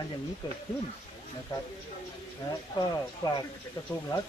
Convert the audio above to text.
อย่างนี้เกิดขึ้นนะครับ นะก็ฝากกระทรวงสาธารณ